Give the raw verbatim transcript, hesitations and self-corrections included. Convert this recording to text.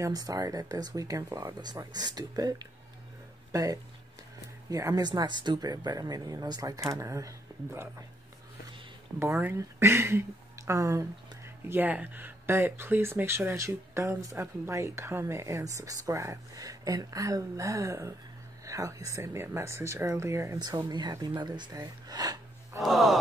I'm sorry that this weekend vlog is like stupid, but yeah, I mean, it's not stupid, but I mean, you know, it's like kind of boring. um, yeah, but please make sure that you thumbs up, like, comment, and subscribe. And I love how he sent me a message earlier and told me Happy Mother's Day. Oh.